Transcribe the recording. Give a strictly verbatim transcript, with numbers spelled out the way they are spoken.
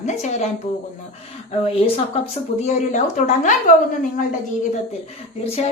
ചേരാൻ പോകുന്നു. Ace of cups, പുതിയൊരു ലവ് തുടങ്ങാൻ പോകുന്നു നിങ്ങളുടെ ജീവിതത്തിൽ. തീർച്ചയായിട്ടും.